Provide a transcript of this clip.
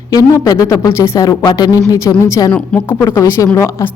ఎన్నో పెద్ద తప్పులు చేశారు. వాటన్నింటినీ క్షమించాను. ముక్కు పుడక విషయంలో.